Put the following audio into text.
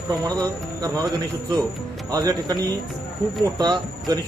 प्रमाणात करणारा गणेशोत्सव आज या ठिकाणी खूप मोठा गणेश.